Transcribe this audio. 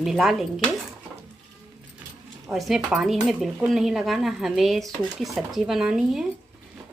मिला लेंगे। और इसमें पानी हमें बिल्कुल नहीं लगाना, हमें सूखी सब्जी बनानी है।